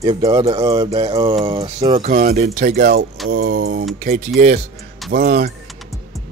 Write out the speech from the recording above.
If the other that Suricon didn't take out KTS Von,